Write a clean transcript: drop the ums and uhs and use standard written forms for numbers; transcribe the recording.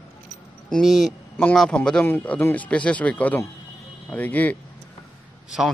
ꯃꯤ ꯃꯉꯥ ꯐꯝꯕꯗ ꯑꯗꯨꯝ ꯁ꯭ꯄꯦꯁꯦꯁ ꯑꯣꯏꯀꯣ ꯑꯗꯨꯝ꯫ ꯑꯗꯒꯤ ꯁꯥꯎꯟ।